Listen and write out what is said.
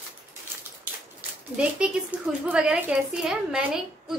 देखते कि इसकी खुशबू वगैरह कैसी है। मैंने कुछ